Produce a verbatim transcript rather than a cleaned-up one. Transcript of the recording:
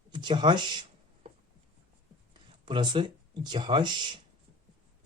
iki H. Burası iki H.